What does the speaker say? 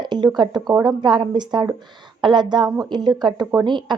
ఇల్లు కట్టుకోవడం ప్రారంభిస్తాడు. అలా దాము ఇల్లు కట్టుకొని.